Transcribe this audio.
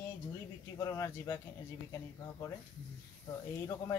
ঝুড়ি বিক্রি করে ওনার জীবিকা নির্বাহ করে। তো এই রকমের।